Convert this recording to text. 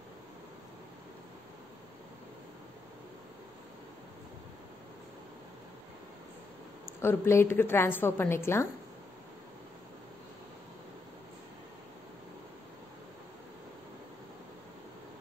ஒரு பிளேட்டுக்கு ட்ரான்ஸ்ஃபர் பண்ணிக்கலாம்.